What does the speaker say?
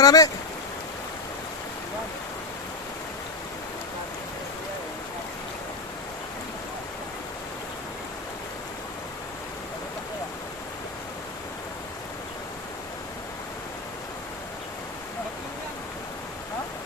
Rami.